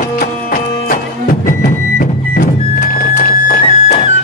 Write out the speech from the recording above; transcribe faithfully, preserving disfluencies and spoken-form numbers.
(no speech)